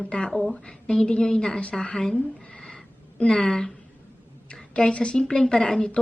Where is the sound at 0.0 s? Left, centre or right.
Left.